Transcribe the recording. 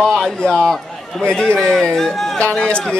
Sbaglia, come dire, Caneschi.